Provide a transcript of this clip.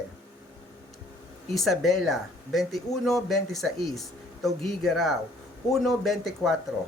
Isabela, 21-26. Tuguegarao, 1-24.